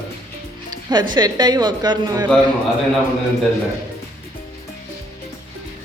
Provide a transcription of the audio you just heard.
அது செட் ஆகி உக்காரணும் வேற. உட்காரணும். அது என்ன பண்ணுறதுன்னு தெரியல.